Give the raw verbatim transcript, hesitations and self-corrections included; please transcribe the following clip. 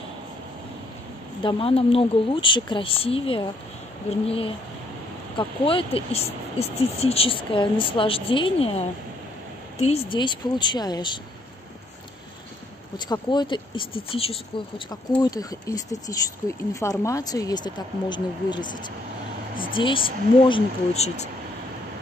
Дома намного лучше, красивее, вернее, какое-то эстетическое наслаждение ты здесь получаешь. Хоть какую-то эстетическую, хоть какую-то эстетическую информацию, если так можно выразить, здесь можно получить.